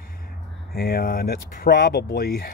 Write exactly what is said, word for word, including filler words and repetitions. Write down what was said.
And it's probably